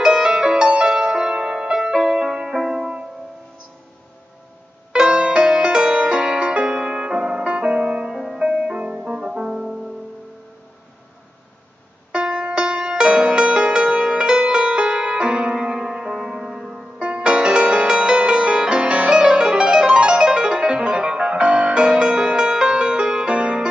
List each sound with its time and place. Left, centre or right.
0.0 s music: centre
2.5 s music: centre
4.9 s music: right; by 8.7 s centre
9.0 s music: centre
12.1 s music: right
17.0 s music: right